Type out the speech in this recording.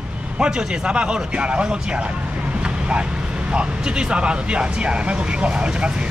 我招一个300块就对啊，来，我讲寄来，来，哦，这对300就对啊，寄来，莫阁加讲啊，我食较济。